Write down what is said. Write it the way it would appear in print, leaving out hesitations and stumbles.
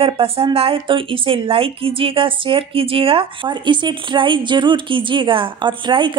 अगर पसंद आए तो इसे लाइक कीजिएगा, शेयर कीजिएगा और इसे ट्राई ज़रूर कीजिएगा। और ट्राई।